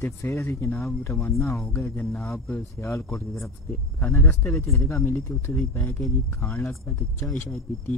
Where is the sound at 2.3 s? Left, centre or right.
Left.